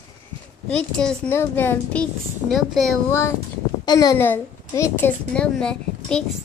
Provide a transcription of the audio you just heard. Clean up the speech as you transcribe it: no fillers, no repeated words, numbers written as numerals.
Little snowman, big snowman, one. No. Little snowman, big.